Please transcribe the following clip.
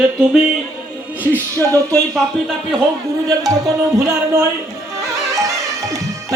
তুমি শিষ্য যতই পাপি তাপি হোক, গুরুদেব কখনো ভুলার নয়।